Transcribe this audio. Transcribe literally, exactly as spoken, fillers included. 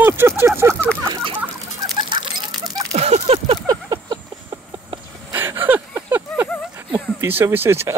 もうびしょびしょじゃん。